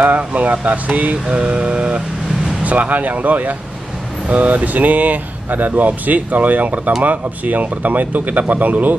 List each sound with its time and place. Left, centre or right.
0.0 s speech: right
1.2 s speech: right